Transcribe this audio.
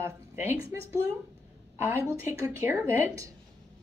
Thanks, Miss Bloom. I will take good care of it.